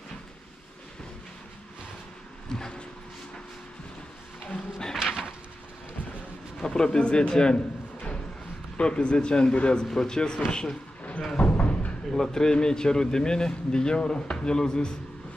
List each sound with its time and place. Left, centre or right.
2.5 s a sound: centre
4.9 s pigeon: centre
6.6 s speech: left
8.7 s speech: left
11.1 s a sound: left
12.1 s speech: centre